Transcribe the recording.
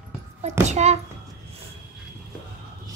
अच्छा।